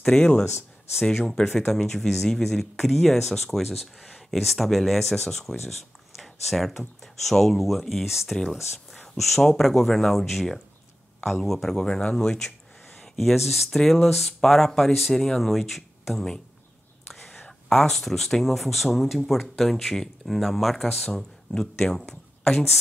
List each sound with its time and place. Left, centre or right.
0.0 s speech: centre
6.1 s a sound: centre
7.2 s speech: centre
13.7 s speech: centre
17.6 s speech: centre